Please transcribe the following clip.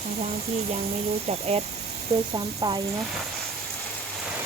ทั้งๆที่ยังไม่รู้จักแอดด้วยซ้ำไปเนาะ